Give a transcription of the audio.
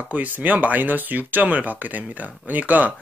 갖고 있으면 마이너스 6점을 받게 됩니다. 그러니까.